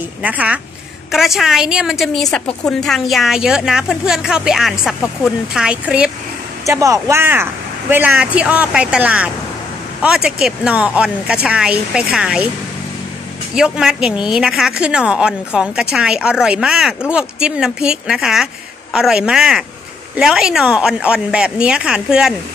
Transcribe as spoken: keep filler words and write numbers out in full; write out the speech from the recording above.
นะคะ กระชายเนี่ยมันจะมีสรรพคุณทางยาเยอะนะ เพื่อนๆเข้าไปอ่านสรรพคุณท้ายคลิป จะบอกว่าเวลาที่อ้อไปตลาด อ้อจะเก็บหน่ออ่อนกระชายไปขาย ยกมัดอย่างนี้นะคะ คือหน่ออ่อนของกระชายอร่อยมาก ลวกจิ้มน้ำพริกนะคะ อร่อยมาก แล้วไอ้หน่ออ่อนๆแบบนี้ค่ะเพื่อน